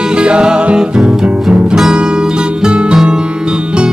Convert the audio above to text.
(no speech)